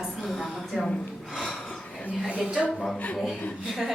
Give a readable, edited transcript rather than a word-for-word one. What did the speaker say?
맞습니다. 박재원. 네, 알겠죠? 많은 경험들이.